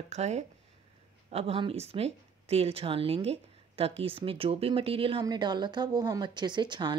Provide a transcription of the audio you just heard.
रखा है। अब हम इसमें तेल छान लेंगे ताकि इसमें जो भी मटेरियल हमने डाला था वो हम अच्छे से छान।